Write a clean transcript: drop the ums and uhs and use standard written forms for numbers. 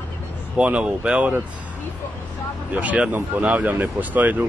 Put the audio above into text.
Ponovo u Beograd. Još jednom ponavljam, ne postoji drugo.